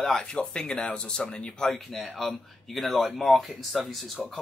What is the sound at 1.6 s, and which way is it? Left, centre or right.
Speech, centre.